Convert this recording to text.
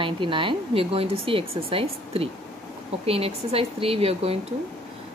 99, we are going to see exercise 3. Okay, in exercise 3 we are going to